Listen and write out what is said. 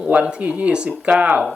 วันที่ 29